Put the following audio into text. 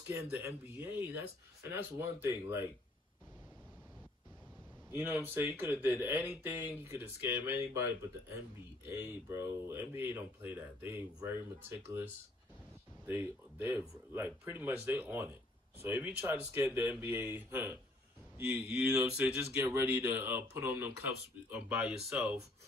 Scam the NBA. That's one thing. Like, you know what I'm saying? You could have did anything. You could have scammed anybody, but the NBA, bro. NBA don't play that. They very meticulous. They're like pretty much they on it. So if you try to scam the NBA, huh, you know what I'm saying? Just get ready to put on them cuffs by yourself.